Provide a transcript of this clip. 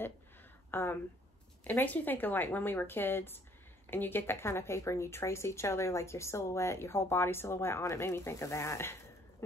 It makes me think of like when we were kids and you get that kind of paper and you trace each other, like your silhouette, your whole body silhouette on it. Made me think of that.